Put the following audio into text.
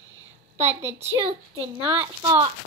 But the tooth did not fall.